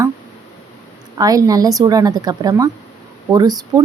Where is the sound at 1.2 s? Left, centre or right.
Centre.